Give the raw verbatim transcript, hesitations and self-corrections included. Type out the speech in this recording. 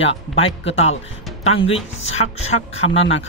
Bike kwtal tangwi sak sak khamna nangkha.